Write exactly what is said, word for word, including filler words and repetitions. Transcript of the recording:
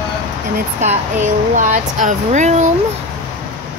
And it's got a lot of room.